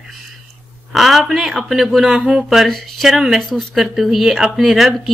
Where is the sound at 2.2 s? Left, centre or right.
Centre.